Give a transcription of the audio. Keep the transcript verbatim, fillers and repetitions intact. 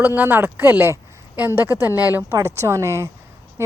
ഇങ്ങനെ നടക്കല്ലേ. എന്തൊക്കെ തന്നെയായാലും പടച്ചോനെ.